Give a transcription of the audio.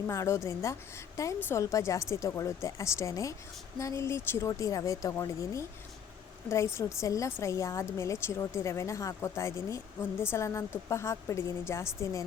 ಮಾಡೋದ್ರಿಂದ ಟೈಮ್ ಸ್ವಲ್ಪ ಜಾಸ್ತಿ ತೊಗೊಳುತ್ತೆ ಅಷ್ಟೇ. ನಾನಿಲ್ಲಿ ಚಿರೋಟಿ ರವೆ ತೊಗೊಂಡಿದ್ದೀನಿ. ಡ್ರೈ ಫ್ರೂಟ್ಸ್ ಎಲ್ಲ ಫ್ರೈ ಆದಮೇಲೆ ಚಿರೋಟಿ ರವೆನ ಹಾಕೋತಾ ಇದ್ದೀನಿ. ಒಂದೇ ಸಲ ನಾನು ತುಪ್ಪ ಹಾಕ್ಬಿಟ್ಟಿದ್ದೀನಿ ಜಾಸ್ತಿನೇ.